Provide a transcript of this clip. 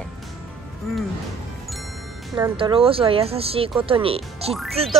うん。なんとロゴスは優しいことにキッズド